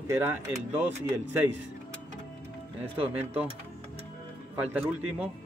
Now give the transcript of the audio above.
Que era el 2 y el 6. En este momento falta el último.